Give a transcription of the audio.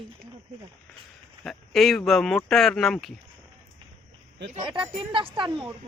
এই মোড়টার নাম কি? এটা তিন রাস্তার মোড়।